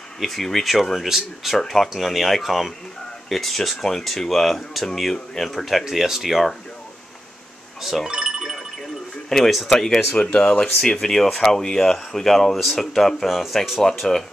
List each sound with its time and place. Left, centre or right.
0.2 s speech: centre
5.9 s speech: centre
8.1 s music: right
9.3 s speech: centre
14.0 s speech: centre